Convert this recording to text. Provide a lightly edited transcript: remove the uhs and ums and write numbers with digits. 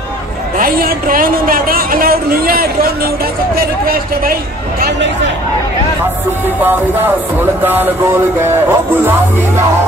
भाई यहाँ ड्रोन उड़ाना अलाउड नहीं है, ड्रोन नहीं उड़ा सकते, रिक्वेस्ट है भाई कैमरे से। सुखी पावेगा सुन कान गोल गए ओ गुलामी।